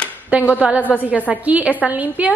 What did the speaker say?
Tengo todas las vasijas aquí, están limpias.